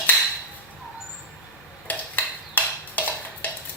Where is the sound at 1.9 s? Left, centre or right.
Left.